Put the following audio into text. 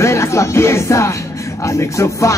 Relax la pieza, anexo.